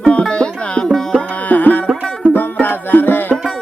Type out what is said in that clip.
বলে জানোয়ার, তোমরা যারে।